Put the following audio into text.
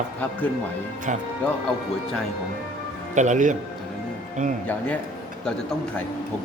ภาพเคลื่อนไหว ครับ แล้วเอาหัวใจของ แต่ละเรื่อง แต่ละเรื่อง อืม อย่างเนี้ยเราจะต้องถ่ายผม